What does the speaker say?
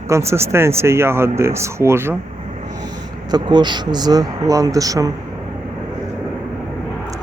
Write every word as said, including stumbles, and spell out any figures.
Консистенція ягоди схожа також з ландишем.